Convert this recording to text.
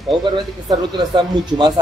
Podemos ver que esta rótula está mucho más